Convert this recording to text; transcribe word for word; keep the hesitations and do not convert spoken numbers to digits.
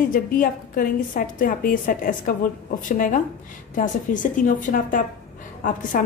जब भी आप करेंगे सेट तो यहाँ पे ये सेट एस का वो ऑप्शन आएगा। तो यहाँ से फिर से तीन ऑप्शन आपका आप, आपके सामने।